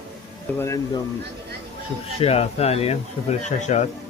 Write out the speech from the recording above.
أيضا عندهم شوف أشياء ثانية، شوف الشاشات.